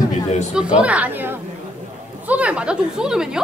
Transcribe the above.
저 소드맨 아니에요. 소드맨 맞아? 저 소드맨이요?